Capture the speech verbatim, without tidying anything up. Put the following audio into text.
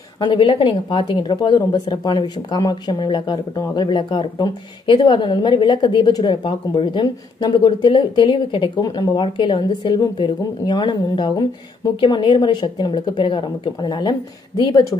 அந்த விளக்கை நீங்கள் பார்த்தீங்கன்றப்போ அது ரொம்ப சிறப்பான விஷயம். காமாட்சி அம்மன் விளக்காக இருக்கட்டும், அகல் விளக்காக இருக்கட்டும், எதுவாக இருந்தாலும் அந்த மாதிரி விளக்க தீபச்சுடரை பார்க்கும் பொழுது நம்மளுக்கு ஒரு தெளி தெளிவு கிடைக்கும். நம்ம வாழ்க்கையில வந்து செல்வம் பெருகும், ஞானம் உண்டாகும், முக்கியமாக நேர்மறை சக்தி நம்மளுக்கு பெருக ஆரம்பிக்கும். அதனால தீபச்சுடர்.